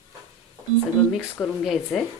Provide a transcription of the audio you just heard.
सगळं मिक्स करून घ्यायचं आहे.